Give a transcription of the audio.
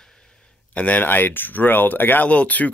And then I drilled. I got a little too